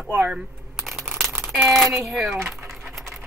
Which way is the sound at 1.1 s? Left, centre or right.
Centre.